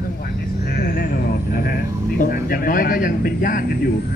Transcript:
แน่นอนครับ อย่างน้อยก็ยังเป็นญาติกันอยู่